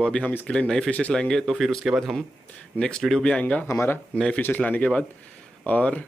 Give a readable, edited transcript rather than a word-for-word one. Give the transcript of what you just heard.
तो अभी हम इसके लिए नए फिशेस लाएंगे, तो फिर उसके बाद हम नेक्स्ट वीडियो भी आएगा हमारा नए फिशेस लाने के बाद। और।